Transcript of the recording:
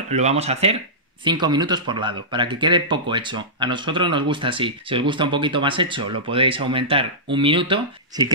Lo vamos a hacer 5 minutos por lado, para que quede poco hecho. A nosotros nos gusta así. Si os gusta un poquito más hecho, lo podéis aumentar un minuto. Si